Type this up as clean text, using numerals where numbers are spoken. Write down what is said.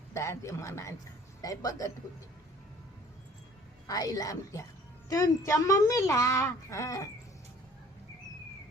दादे म्हणायचा, काय बघत होते आईला आमच्या. तुमच्या मम्मीला. हा.